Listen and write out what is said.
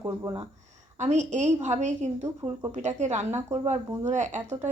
করব না। আমি এইভাবেই কিন্তু ফুলকপিটাকে রান্না করবো। আর বন্ধুরা, এতটাই